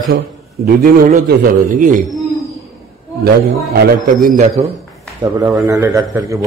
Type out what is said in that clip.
দেখো দুদিন হলো তো সবে নাকি? দেখো আর একটা দিন দেখো, তারপরে আবার নাহলে ডাক্তারকে।